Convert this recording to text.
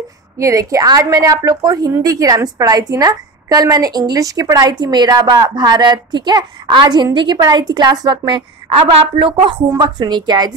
ये देखिए, आज मैंने आप लोग को हिंदी की राइम्स पढ़ाई थी ना, कल मैंने इंग्लिश की पढ़ाई थी मेरा भारत, ठीक है। आज हिंदी की पढ़ाई थी क्लास वर्क में। अब आप लोग को होमवर्क सुनिए क्या है।